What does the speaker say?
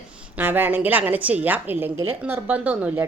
വേണമെങ്കിൽ അങ്ങനെ ചെയ്യാം, ഇല്ലെങ്കിൽ നിർബന്ധമൊന്നുമില്ല.